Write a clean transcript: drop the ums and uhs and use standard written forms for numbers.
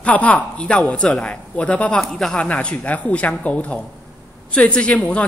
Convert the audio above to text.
泡泡移到我这来，我的泡泡移到他那去，来互相沟通。所以这些膜状。